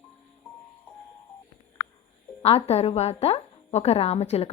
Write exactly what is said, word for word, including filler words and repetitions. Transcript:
ఆ తరువాత ఒక రామచిలక.